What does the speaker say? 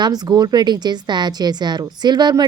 Grams gold plating చేసి తయారు చేశారు. సిల్వర్.